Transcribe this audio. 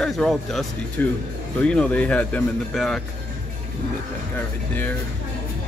Guys are all dusty too. So you know they had them in the back. You get that guy right there.